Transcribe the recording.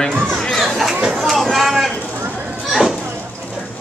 Ring.